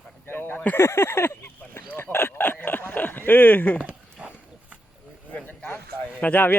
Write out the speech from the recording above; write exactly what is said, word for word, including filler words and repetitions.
เออ น่าจะเวียน